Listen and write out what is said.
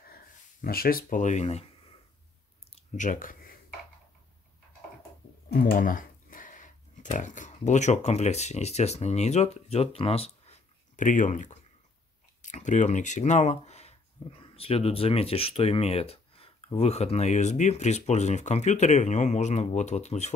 На 6,5 джек. Моно. Так, блочок в комплекте, естественно, не идет. Идет у нас приемник. Приемник сигнала. Следует заметить, что имеет выход на USB. При использовании в компьютере в него можно будет воткнуть.